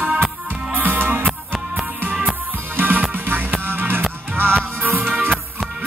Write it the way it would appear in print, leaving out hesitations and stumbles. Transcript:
ใจน้ำและอ่าง